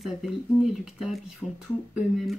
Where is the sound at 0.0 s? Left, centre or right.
Centre.